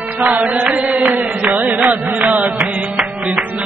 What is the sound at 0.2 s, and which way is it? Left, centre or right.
Music, right.